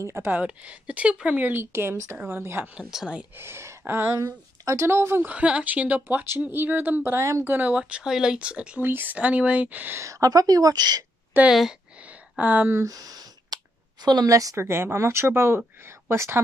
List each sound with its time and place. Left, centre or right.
0.0 s speech: right
0.3 s speech: centre
2.7 s speech: centre
3.3 s speech: right
4.2 s speech: right
5.3 s speech: centre
9.9 s a woman's voice: right
11.3 s speech: right
12.0 s a sound: centre
12.7 s a sound: right
14.0 s a woman's voice: right
14.3 s a woman's voice: right
14.6 s speech: right